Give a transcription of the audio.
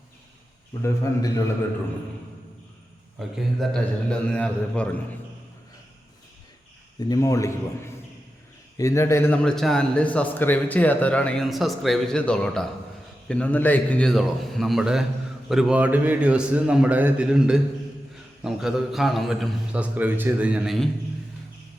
ഇവിടെ ഫ്രണ്ടിലുള്ള bedroom. Okay, ഇത് attached ഇല്ലെന്ന് നേരത്തെ പറഞ്ഞു. ഇനി മുകളിലേക്ക് പോകാം. ഇതിന്റെ ഇടയിൽ നമ്മുടെ ചാനൽ സബ്സ്ക്രൈബ് ചെയ്യാത്തവരാണെങ്കിൽ ഒന്ന് സബ്സ്ക്രൈബ് ചെയ്തോളൂ കേട്ടോ. പിന്നെ ഒന്ന് ലൈക്കും ചെയ്തോളൂ. നമ്മുടെ ഒരുപാട് വീഡിയോസ് നമ്മുടെ ഇതിലുണ്ട്, നമുക്കത് കാണാൻ പറ്റും സബ്സ്ക്രൈബ് ചെയ്ത് കഴിഞ്ഞിട്ടുണ്ടെങ്കിൽ.